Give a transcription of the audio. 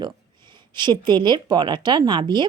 সে তেলের পলাটা নাবিয়ে।